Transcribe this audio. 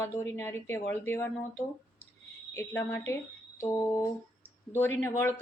દોરીને આ રીતે વળ દેવાનો હતો એટલા માટે તો દોરીને વળ.